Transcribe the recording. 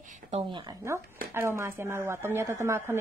3ရတယ်နော်။အဲ့တော့မှဆရာမတို့က3.7။